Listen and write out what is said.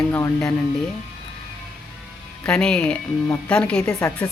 వండానండి. కానీ మొత్తానికైతే సక్సెస్.